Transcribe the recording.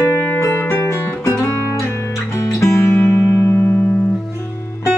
(no speech)